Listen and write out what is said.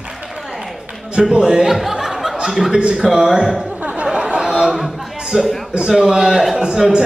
Triple A. She can fix your car. So.